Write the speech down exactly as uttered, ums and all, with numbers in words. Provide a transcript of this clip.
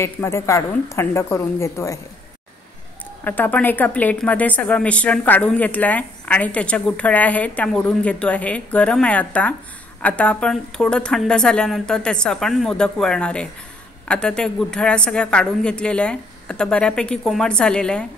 प्लेटमध्ये काढून थंड करून घेतो आहे. आता आपण एका प्लेटमध्ये सगळं मिश्रण काढून घेतलं आहे आणि त्याच्या गुठळ्या आहेत त्या मोडून घेतो आहे. गरम आहे आता. आता आपण थोडं थंड झाल्यानंतर त्याचं आपण मोदक वळणार आहे. आता ते गुठळ्या सगळ्या काढून घेतलेल्या आहे. आता बऱ्यापैकी कोमट झालेलं आहे.